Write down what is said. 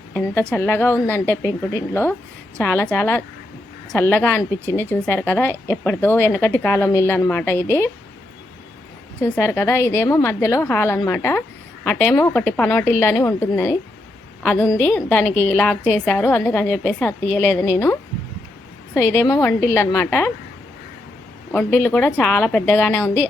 ఎంత చల్లగా ఉందంటే పెంకుటింట్లో చాలా చాలా చల్లగా అనిపించింది. చూసారు కదా, ఎప్పటిదో వెనకటి కాలం ఇల్లు అనమాట ఇది. చూసారు కదా, ఇదేమో మధ్యలో హాల్ అనమాట. అటేమో ఒకటి పనోటిల్లు అని ఉంటుందని అది ఉంది, దానికి లాక్ చేశారు, అందుకని చెప్పేసి అది తీయలేదు నేను. సో ఇదేమో వంటిల్లు అనమాట. వంటిల్లు కూడా చాలా పెద్దగానే ఉంది.